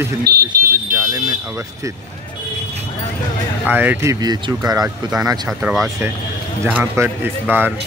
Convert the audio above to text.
हिंदू विश्वविद्यालय में अवस्थित IIT BHU का राजपुताना छात्रावास है, जहां पर इस बार